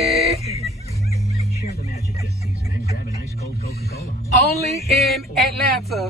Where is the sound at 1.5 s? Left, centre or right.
Left.